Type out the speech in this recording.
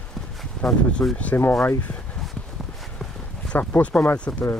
Dans le futur, c'est mon rêve. Ça repousse pas mal cette